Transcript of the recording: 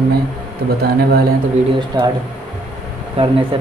में तो बताने वाले हैं। तो वीडियो स्टार्ट करने से।